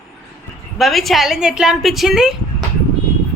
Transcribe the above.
భవి, challenge ఎట్లా అనిపించింది?